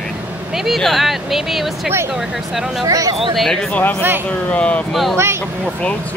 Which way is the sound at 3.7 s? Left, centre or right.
Centre.